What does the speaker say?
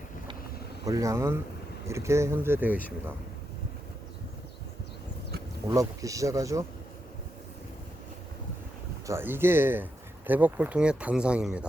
벌량은 이렇게 현재 되어 있습니다. 올라붙기 시작하죠. 자, 이게 대박벌통의 단상입니다.